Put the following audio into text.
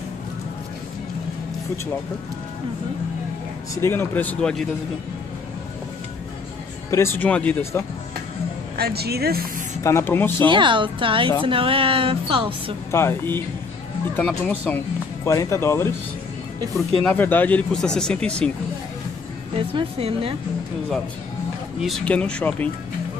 Foot Locker. Se liga no preço do Adidas aqui. Preço de um Adidas, tá? Adidas. Tá na promoção. Real, tá? Isso não é falso. Tá, e tá na promoção. 40 dólares. Porque na verdade ele custa 65. Mesmo assim, né? Exato. Isso que é no shopping.